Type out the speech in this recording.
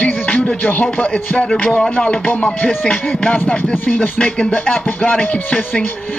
Jesus, Judah, Jehovah, etc. On all of them I'm pissing. Non-stop dissing the snake in the apple garden keeps hissing.